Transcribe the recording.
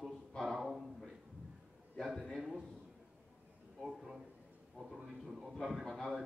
Para hombre. Ya tenemos otro nicho, otra rebanada de